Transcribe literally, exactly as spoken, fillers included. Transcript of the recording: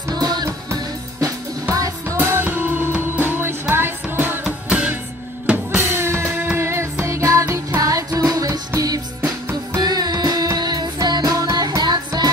Nur du fühlst, ich weiß nur du, ich weiß nur du fühlst, du fühlst, egal wie kalt du dich gibst, du fühlst, denn ohne Herz.